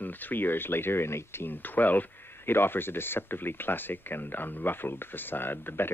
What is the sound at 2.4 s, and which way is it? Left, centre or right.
Speech, left.